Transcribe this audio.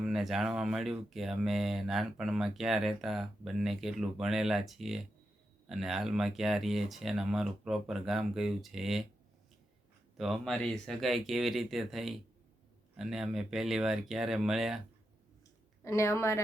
તમને જાણવા મળ્યું કે અમે નાનપણમાં ક્યાં રહેતા, બંને કેટલું ભણેલા છીએ અને હાલમાં ક્યાં રહીએ છીએ અને અમારું પ્રોપર ગામ કયું છે એ. તો અમારી સગાઈ કેવી રીતે થઈ અને અમે પહેલી વાર ક્યારે મળ્યા અને અમારા.